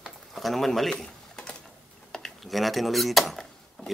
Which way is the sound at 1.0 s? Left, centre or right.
Centre.